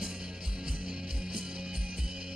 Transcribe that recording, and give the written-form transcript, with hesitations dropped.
(no speech)